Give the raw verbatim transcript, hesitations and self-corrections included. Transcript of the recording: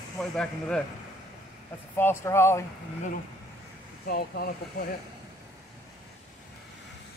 Way back in the day. That's a Foster holly in the middle, the tall conical plant.